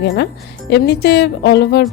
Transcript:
না। এমনিতে all over.